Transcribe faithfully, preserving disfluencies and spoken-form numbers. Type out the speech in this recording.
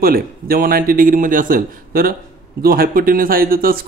आहे. जेव्हा नाईंटी डिग्रीमध्ये असेल तर जो हायपोटेन्यूस आहे त्याचा.